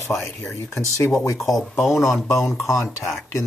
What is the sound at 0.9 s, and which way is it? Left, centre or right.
Speech, left.